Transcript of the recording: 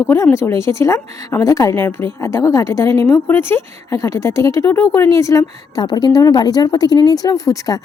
করে আমরা চলে এসেছিলাম আমাদের কালীনারায়ণপুরে। আর দেখো ঘাটের ধারে নেমেও পড়েছি, আর ঘাটের ধার থেকে একটা টোটোও করে নিয়েছিলাম। তারপর কিন্তু আমরা বাড়ি যাওয়ার পথে কিনে নিয়েছিলাম ফুচকা।